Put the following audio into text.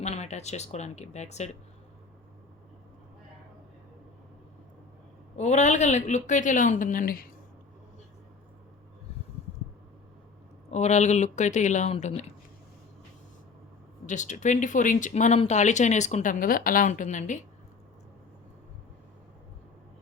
మనం అటాచ్ చేసుకోవడానికి back side. ఓవరాల్గా లుక్ అయితే ఇలా ఉంటుందండి. ఓవరాల్గా లుక్ అయితే ఇలా ఉంటుంది. జస్ట్ 24 ఇంచ్ మనం తాళి చైన్ వేసుకుంటాం కదా, అలా ఉంటుందండి.